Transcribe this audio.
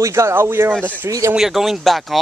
We got out, we are on the street and we are going back on.